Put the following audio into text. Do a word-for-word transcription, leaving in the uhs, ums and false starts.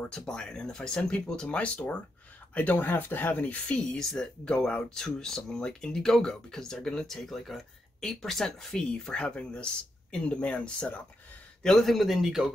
To buy it. And if I send people to my store, I don't have to have any fees that go out to someone like Indiegogo, because they're gonna take like a eight percent fee for having this in-demand setup. The other thing with Indiegogo